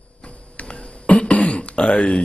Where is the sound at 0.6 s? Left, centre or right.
Left.